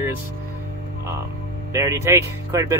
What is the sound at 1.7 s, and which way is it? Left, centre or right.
Speech, centre.